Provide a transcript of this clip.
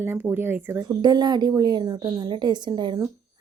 എല്ലാം പൂരിയാണ് കഴിച്ചത്. ഫുഡെല്ലാം അടിപൊളിയായിരുന്നു കേട്ടോ, നല്ല ടേസ്റ്റ് ഉണ്ടായിരുന്നു.